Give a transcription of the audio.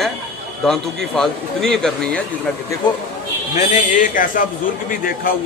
दांतों की हिफाजत उतनी ही करनी है जितना कि देखो, मैंने एक ऐसा बुजुर्ग भी देखा हुआ।